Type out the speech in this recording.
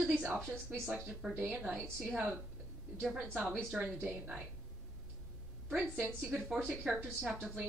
Of these options can be selected for day and night, so you have different zombies during the day and night. For instance, you could force your characters to have to flee.